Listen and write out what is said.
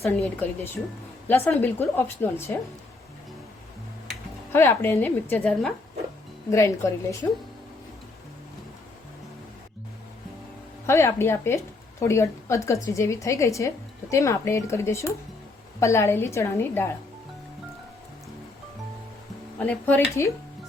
લસણની એડ કરી દઈશું. લસણ બિલકુલ ઓપ્શનલ છે. હવે આપણે એને મિક્સર જારમાં ગ્રાઇન્ડ કરી લઈશું. હવે આપણી આ પેસ્ટ થોડી અધકચરી જેવી થઈ ગઈ છે, તો તેમાં આપણે એડ કરી દઈશું પલાળેલી ચણાની દાળ અને ફરીથી.